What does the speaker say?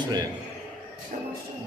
শুনেন।